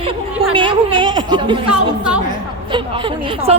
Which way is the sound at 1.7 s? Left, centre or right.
Centre.